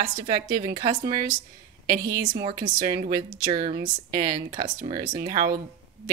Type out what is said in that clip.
Effective and customers, and he's more concerned with germs and customers and how